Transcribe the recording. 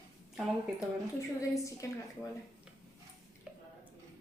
আমাকে খেতে হবে না। তুই শুধু জানিস চিকেন কাকে বলে।